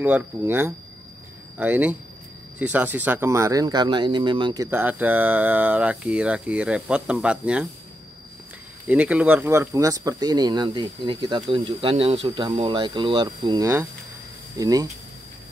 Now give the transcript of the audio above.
Keluar bunga. Nah, ini sisa-sisa kemarin karena ini memang kita ada ragi-ragi repot tempatnya. Ini keluar-keluar bunga seperti ini nanti. Ini kita tunjukkan yang sudah mulai keluar bunga ini.